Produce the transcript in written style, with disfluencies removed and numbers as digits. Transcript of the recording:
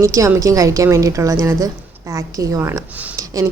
എനിക്കും അമ്മയ്ക്കും കഴിക്കാൻ വേണ്ടിയിട്ടുള്ളത് ഞാനത് പാക്ക് ചെയ്യുവാണ്.